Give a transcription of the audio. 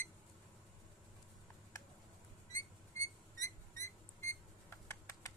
(no speech)